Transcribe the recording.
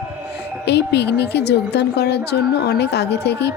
এই পিকনিকে যোগদান করার জন্য অনেক আগে থেকেই।